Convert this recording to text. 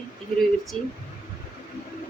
हिरवी मिरची.